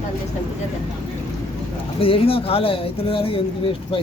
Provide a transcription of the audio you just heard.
అట్లా చేసినా కాలే అయితే ఎందుకు వేస్ట్.